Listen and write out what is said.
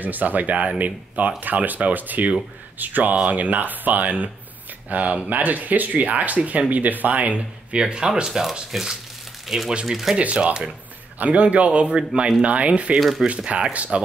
And stuff like that, and they thought Counterspell was too strong and not fun. Magic history actually can be defined via counterspells because it was reprinted so often. I'm going to go over my 9 favorite booster packs of